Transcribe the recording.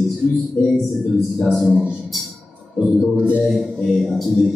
Excuses et ses félicitations aux autorités et à tous les.